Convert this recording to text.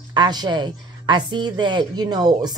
Ashe. I see that, you know,